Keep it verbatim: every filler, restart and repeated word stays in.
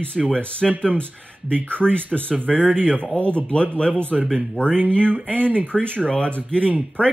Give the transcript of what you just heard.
C O S symptoms, decrease the severity of all the blood levels that have been worrying you, and increase your odds of getting pregnant.